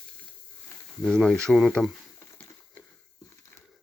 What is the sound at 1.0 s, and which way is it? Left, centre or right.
Speech, centre.